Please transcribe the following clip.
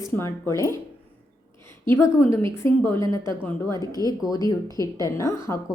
ಮಾಡ್ಕೊಳ್ಳಿ. ಇವಾಗ ಒಂದು ಮಿಕ್ಸಿಂಗ್ ಬೌಲನ್ನು ತಗೊಂಡು ಅದಕ್ಕೆ ಗೋಧಿ ಹಿಟ್ಟನ್ನು.